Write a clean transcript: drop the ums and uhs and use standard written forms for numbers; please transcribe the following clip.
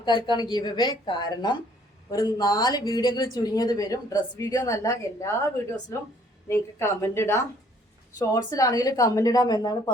ആൾക്കാർക്കാണ് give away. കാരണം ഒരു 4 വീഡിയോകൾ ചുരുങ്ങിയത് വരും. ഡ്രസ് വീഡിയോ എന്നല്ല, എല്ലാ വീഡിയോസിലും നിങ്ങൾക്ക് കമന്റ് ഇടാം. ഷോർട്സിലാണെങ്കിലും കമന്റ് ഇടാം എന്നാണ്.